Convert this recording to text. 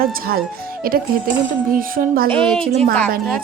ঝাল। এটা খেতে কিন্তু ভীষণ ভালো হয়েছিল, মা বানিয়েছে।